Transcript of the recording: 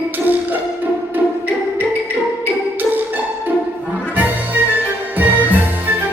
(no speech)